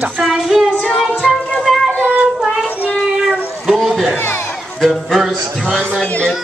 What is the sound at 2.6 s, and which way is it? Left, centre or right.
Child singing, left.